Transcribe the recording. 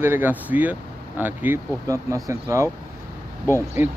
Delegacia, aqui, portanto, na central. Bom,